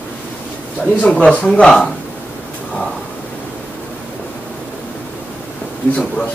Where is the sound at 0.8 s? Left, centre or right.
Left.